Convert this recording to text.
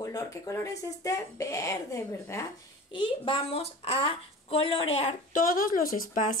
Color, ¿qué color es este? Verde, ¿verdad? Y vamos a colorear todos los espacios.